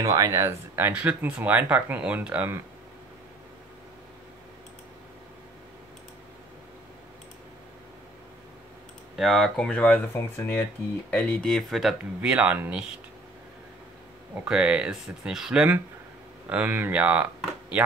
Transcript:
Nur einen Schlitten zum Reinpacken und ja, komischerweise funktioniert die LED für das WLAN nicht. Okay, ist jetzt nicht schlimm. Ja, ihr